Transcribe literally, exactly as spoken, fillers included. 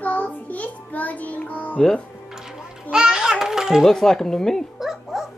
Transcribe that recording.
He's Bojangles. Yeah. He looks like him to me.